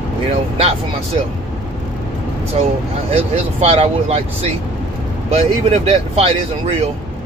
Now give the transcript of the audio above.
You know, not for myself. So it's a fight I would like to see. But even if that fight isn't real,